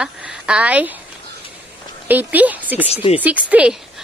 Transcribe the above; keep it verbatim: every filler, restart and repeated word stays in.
Ay eighty? sixty. sixty.